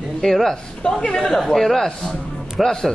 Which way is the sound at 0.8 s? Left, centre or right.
Left.